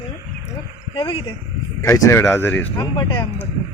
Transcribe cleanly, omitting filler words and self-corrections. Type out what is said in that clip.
हे बघ इथे. खायचं नाही बेटा, आजारी आहेस तू. आंबट आहे, आंबट.